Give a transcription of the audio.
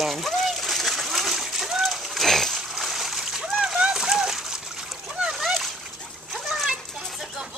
Come on. Come on. Come on, Bosco. Come on, Mike. Come on. That's a good boy.